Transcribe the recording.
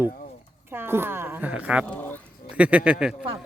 ค่ะ ครับ ฝาก